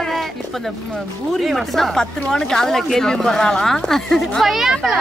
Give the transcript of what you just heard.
இப்போ இந்த பூரி மட்டும்தான் 10 ரூபான்னு காதுல கேள்விப்படுறாளாம்.